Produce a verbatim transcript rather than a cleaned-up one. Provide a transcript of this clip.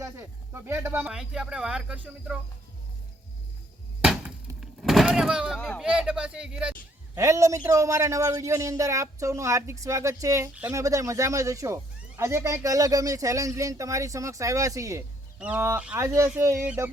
છે. તો બે ડબ્બામાં અહીંથી આપણે વાર કરશું મિત્રો. અરે વાહ વાહ, મેં બે ડબ્બા છે એ ગીરા. હેલો મિત્રો, અમારા નવા વિડીયોની અંદર આપ સૌનું હાર્દિક સ્વાગત છે. તમે બધા મજામાં જ હશો. આજે કંઈક અલગ અમે ચેલેન્જ લઈને તમારી સમક્ષ આવ્યા છીએ. અ, આજે છે એ ડબ્બો.